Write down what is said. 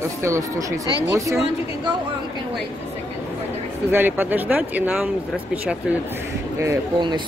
Остелло 168. Сказали подождать, и нам распечатают полностью.